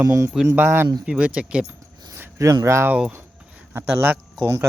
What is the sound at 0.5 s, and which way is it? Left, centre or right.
Speech, right.